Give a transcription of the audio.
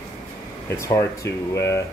It's hard to